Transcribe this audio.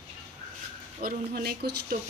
और उन्होंने कुछ टोपे।